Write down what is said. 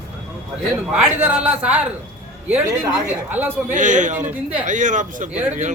ಏನು ಮಾಡಿದಾರಲ್ಲ ಸರ್, 2 ದಿನದ ಹಿಂದೆ ಅಲ್ಲ ಸ್ವಾಮಿ, 2 ದಿನದ ಹಿಂದೆ. Higher officer. 2 ದಿನ.